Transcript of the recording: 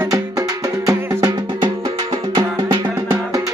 నీ బతికే వేస్టు. ప్రాణం కన్నా.